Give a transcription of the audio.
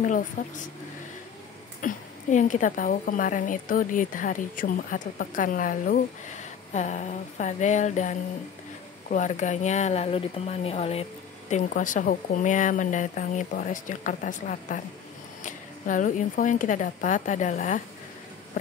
Lovers, yang kita tahu kemarin itu di hari Jumat pekan lalu, Vadel dan keluarganya lalu ditemani oleh tim kuasa hukumnya mendatangi Polres Jakarta Selatan. Lalu info yang kita dapat adalah